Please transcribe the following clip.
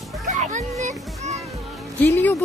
Anne. Geliyor.